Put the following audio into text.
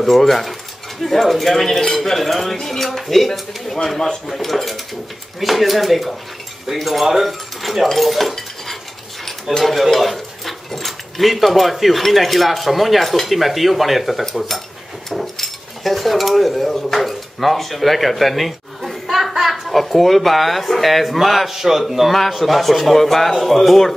Dolgát. Kell menjen egy bele, nem emlékszel? Mi? Van egy másik megy bele. Misi, ez nem béka. Bring the water. Mi a Little bit of water. Mi itt a baj, fiúk? Mindenki lássa. Mondjátok ti, mert ti jobban értetek hozzá. Ez fel van lőve, az a baj. Na, le kell tenni. A kolbász, ez másodnapos kolbász, bort.